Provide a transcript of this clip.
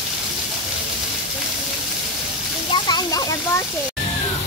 Tinggalkan dalam.